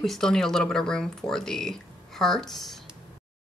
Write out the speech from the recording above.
We still need a little bit of room for the hearts.